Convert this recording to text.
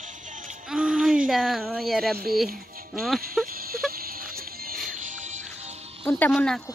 Allah, ya Rabbi. Punta muna ako.